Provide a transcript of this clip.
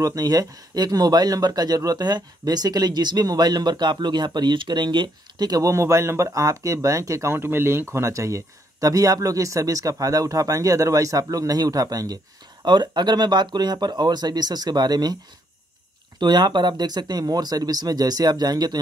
नहीं है, एक मोबाइल नंबर का ज़रूरत है। बेसिकली जिस भी मोबाइल नंबर का आप लोग यहाँ पर यूज करेंगे, ठीक है, वो मोबाइल नंबर आपके बैंक अकाउंट में लिंक होना चाहिए, तभी आप लोग इस सर्विस का फ़ायदा उठा पाएंगे, अदरवाइज आप लोग नहीं उठा पाएंगे। और अगर मैं बात करूँ यहाँ पर और सर्विसेज के बारे में, तो यहाँ पर आप देख सकते हैं मोर सर्विस में जैसे आप जाएंगे तो।